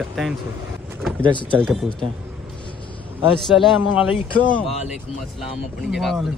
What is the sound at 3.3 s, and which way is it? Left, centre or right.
Speech, centre.